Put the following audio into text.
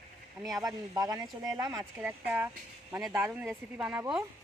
আমি আবার বাগানে চলে এলাম। আজকের একটা মানে দারুণ রেসিপি বানাবো।